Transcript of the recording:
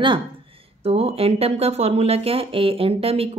ना। तो N term का फॉर्मूला क्या है, N term.